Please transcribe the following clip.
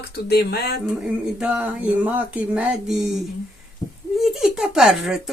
Туди мед. Да, і мак, і мед, і тепер же.